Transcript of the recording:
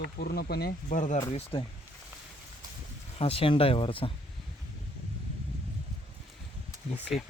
तो पूर्णपणे भरदार दिसतोय. हा शेंडा आहे वरचा. ओके.